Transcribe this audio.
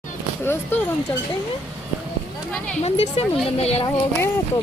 तो दोस्तों अब हम चलते हैं मंदिर से, मुंडन वगैरह हो गया है तो।